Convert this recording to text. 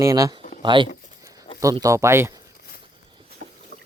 นี่นะ ไป ต้นต่อไป